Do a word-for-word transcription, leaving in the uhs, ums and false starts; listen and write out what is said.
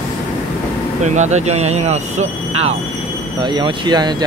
我刚才讲眼睛讲说啊，呃，因为其他人。